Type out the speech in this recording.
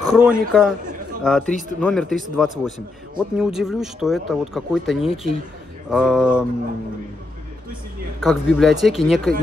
Хроника, 300, номер 328. Вот не удивлюсь, что это вот какой-то некий, как в библиотеке,